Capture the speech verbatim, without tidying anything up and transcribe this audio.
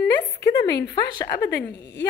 الناس كده ما ينفعش ابدا.